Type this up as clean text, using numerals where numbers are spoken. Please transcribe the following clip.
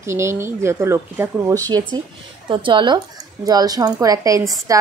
কিনেই নিই, যেহেতু লক্ষ্মী ঠাকুর বসিয়েছি। তো চলো জলশঙ্কর একটা ইনস্টা।